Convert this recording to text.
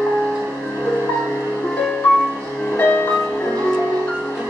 (no speech)